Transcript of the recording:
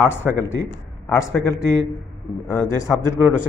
Arts ফ্যাকাল্টির যে সাবজেক্টগুলো রয়েছে।